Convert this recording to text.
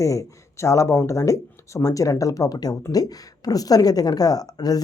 చాలా బాగుంటుందండి. సో మంచి రెంటల్ ప్రాపర్టీ అవుతుంది. ప్రస్తుతానికైతే కనుక.